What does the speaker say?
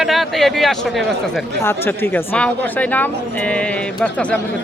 এটি 800 টাকা বেচতেছে আর কি। আচ্ছা ঠিক আছে। মা কসাই নাম বেচতেছে।